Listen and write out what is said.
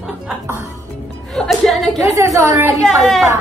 Again, again. This is already palpak.